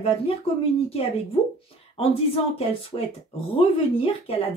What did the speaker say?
Va venir communiquer avec vous en disant qu'elle souhaite revenir, qu'elle a